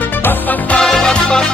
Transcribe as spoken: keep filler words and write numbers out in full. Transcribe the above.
(no speech)